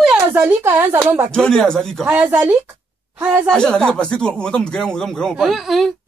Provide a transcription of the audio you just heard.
Hayazalika, hayanza lomba kitu. John hayazalika. Hayazalika. Hayazalika. Ashazalika pasi tu unaanza mtukelea, unaanza mtukelea pale.